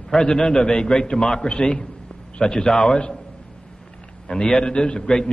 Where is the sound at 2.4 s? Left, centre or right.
Left.